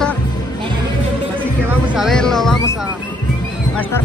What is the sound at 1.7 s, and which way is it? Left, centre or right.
Speech, centre.